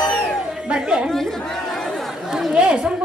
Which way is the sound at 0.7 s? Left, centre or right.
Centre.